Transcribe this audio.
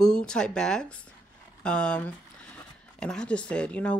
Type bags. And I just said, you know